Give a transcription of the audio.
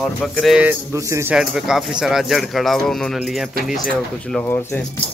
और बकरे दूसरी साइड पे काफ़ी सारा जड़ खड़ा हुआ, उन्होंने लिए हैं पिंडी से और कुछ लाहौर से।